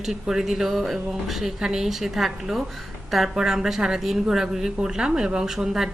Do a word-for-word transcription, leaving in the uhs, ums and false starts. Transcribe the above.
ঠিক করে দিল এবং সেখানেই সে থাকলো। তারপর আমরা সারাদিন ঘোরাঘুরি করলাম এবং সন্ধ্যার।